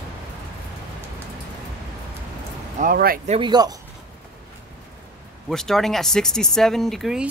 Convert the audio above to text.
All right, there we go. We're starting at 67 degrees.